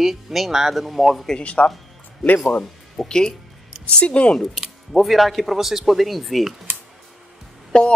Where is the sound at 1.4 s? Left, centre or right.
Left.